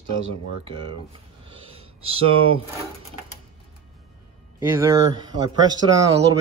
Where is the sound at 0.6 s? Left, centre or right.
Centre.